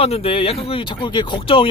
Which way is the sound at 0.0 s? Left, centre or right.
Left.